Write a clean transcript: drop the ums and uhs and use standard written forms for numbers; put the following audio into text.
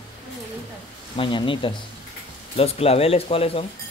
Mañanitas. Mañanitas. ¿Los claveles cuáles son?